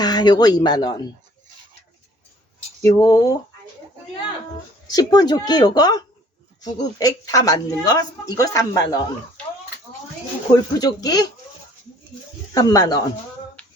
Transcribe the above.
아, 요거 2만원. 요 시폰 조끼 요거 9900 다 맞는 거 이거 3만원. 골프 조끼 3만원.